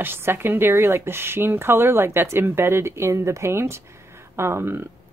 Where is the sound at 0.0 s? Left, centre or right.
Right.